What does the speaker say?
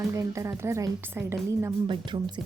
Enter ಆದರೆ right ಸೈಡಲ್ಲಿ ನಮ್ಮ ಬೆಡ್ರೂಮ್.